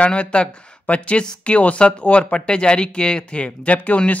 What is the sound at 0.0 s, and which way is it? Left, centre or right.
Speech, left.